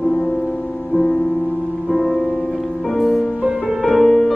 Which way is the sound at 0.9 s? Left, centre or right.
Centre.